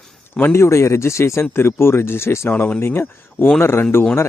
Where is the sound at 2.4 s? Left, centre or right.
Left.